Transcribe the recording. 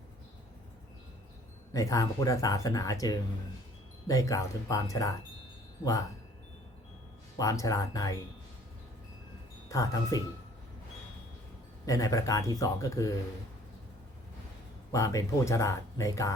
ในทางพระพุทธศาสนาจึง ได้กล่าวถึงความฉลาด ว่า ความฉลาดใน ธาตุทั้งสี่ และในประการที่สองก็คือ ความเป็นผู้ฉลาดในการ